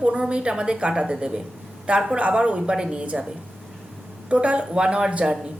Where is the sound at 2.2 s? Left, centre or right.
Right.